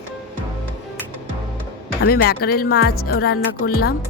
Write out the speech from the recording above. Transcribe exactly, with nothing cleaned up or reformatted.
আমি ম্যাকারেল মাছ রান্না করলাম।